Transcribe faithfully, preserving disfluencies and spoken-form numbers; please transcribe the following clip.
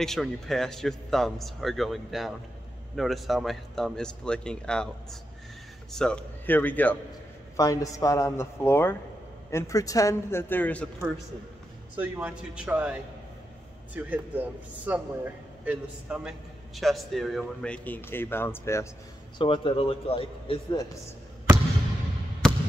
Make sure when you pass, your thumbs are going down. Notice how my thumb is flicking out. So here we go. Find a spot on the floor and pretend that there is a person. So you want to try to hit them somewhere in the stomach, chest area when making a bounce pass. So what that'll look like is this.